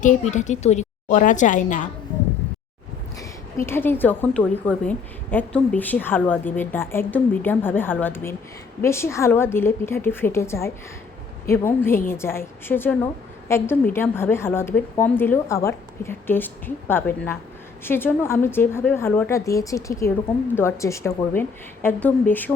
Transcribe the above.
এই পিঠাটি তৈরি করা যায় না। পিঠাটি যখন তৈরি করবেন একদম বেশি হালুয়া দেবেন না, একদম মিডিয়ামভাবে হালুয়া দেবেন। বেশি হালুয়া দিলে পিঠাটি ফেটে যায় এবং ভেঙে যায়, সেজন্য একদম মিডিয়ামভাবে হালুয়া দেবেন। কম দিলেও আবার পিঠার টেস্টটি পাবেন না। সেজন্য আমি যেভাবে হালুয়াটা দিয়েছি ঠিক এরকম দেওয়ার চেষ্টা করবেন, একদম বেশিও।